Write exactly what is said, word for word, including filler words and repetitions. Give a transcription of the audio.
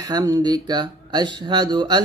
হামদিকা আশহাদু।